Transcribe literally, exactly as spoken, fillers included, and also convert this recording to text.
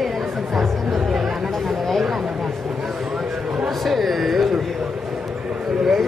Da la sensación de que ganaron a lo Belgrano, Rafa. No sé, ellos.